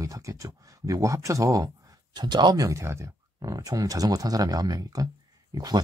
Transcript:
탔겠죠. 근데 이거 합쳐서 전체 9명이 돼야 돼요. 총 자전거 탄 사람이 9명이니까 9가.